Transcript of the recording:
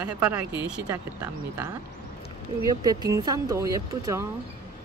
해바라기 시작했답니다. 여기 옆에 빙산도 예쁘죠?